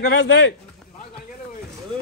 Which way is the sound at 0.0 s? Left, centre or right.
Left.